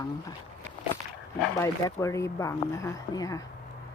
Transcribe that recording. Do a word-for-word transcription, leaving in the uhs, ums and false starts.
งค่ะ ใบแบล็คเบอร์รี่บังนะคะเนี่ยค่ะ